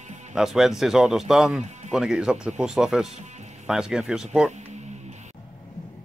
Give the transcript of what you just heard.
That's Wednesday's orders done. Going to get these up to the post office. Thanks again for your support.